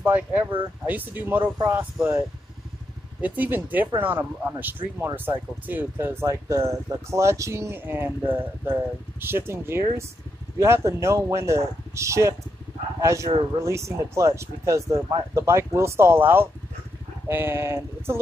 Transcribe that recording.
Bike ever. I used to do motocross, but it's even different on a street motorcycle too, because like the clutching and the shifting gears, you have to know when to shift as you're releasing the clutch, because the bike will stall out, and it's a